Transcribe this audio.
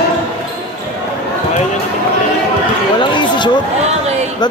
Walang easy shoot. Okay.